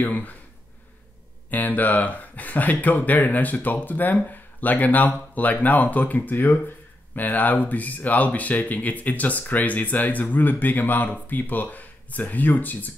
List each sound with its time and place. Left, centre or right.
0.0 s speech: left
1.5 s speech: left